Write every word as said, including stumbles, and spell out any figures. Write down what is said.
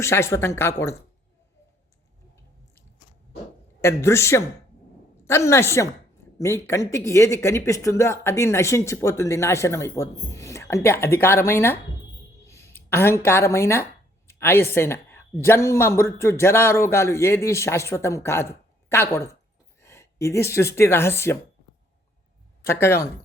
శాశ్వతం కాకూడదు. దృశ్యం తన్నశ్యం. మీ కంటికి ఏది కనిపిస్తుందో అది నశించిపోతుంది, నాశనం అయిపోతుంది. అంటే అధికారమైన, అహంకారమైన, ఆయస్సైన, జన్మ మృత్యు జరారోగాలు ఏది శాశ్వతం కాదు, కాకూడదు. ఇది సృష్టి రహస్యం. చక్కగా ఉంది.